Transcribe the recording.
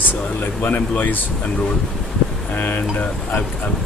Like one employee is enrolled, and I've